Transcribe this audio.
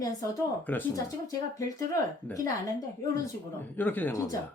그렇습니다. 면서도 진짜 지금 제가 벨트를 그냥 안 했는데 이런 식으로 네, 이렇게 된 진짜. 겁니다.